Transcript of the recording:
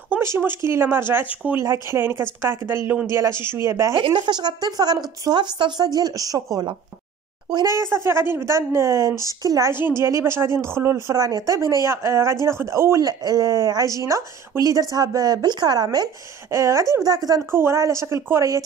وماشي مشكل الا ما رجعتش كلها كحلة، يعني كتبقى هكذا اللون ديالها شي شوية باهت، لأن فاش غطيب فغنغطسوها في الصلصه ديال الشوكولا. وهنايا صافي غادي نبدا نشكل العجين ديالي باش غادي ندخلو للفران يطيب. هنايا غادي ناخذ أول عجينه واللي درتها بالكراميل. غادي نبدا هكذا نكورها على شكل كريات.